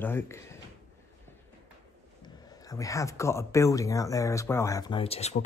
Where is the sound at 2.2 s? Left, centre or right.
Centre.